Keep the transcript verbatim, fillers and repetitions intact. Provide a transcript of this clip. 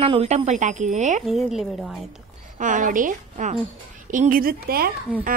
ನಾನು ಉಲ್ಟಂ ಪಲ್ಟ ಹಾಕಿದ್ದೀನಿ. ಇರ್ಲಿ ಬಿಡು, ಆಯ್ತು. ಹಾ ನೋಡಿ, ಹಾ ಹಿಂಗಿರುತ್ತೆ.